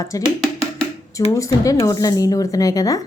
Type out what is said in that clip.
పచ్చడి చూస్తుంటే నోట్లో నీళ్ళు ఊరుతున్నాయి కదా.